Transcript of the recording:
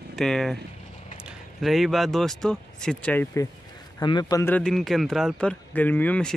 हैं। रही बात दोस्तों सिंचाई पे, हमें 15 दिन के अंतराल पर गर्मियों में।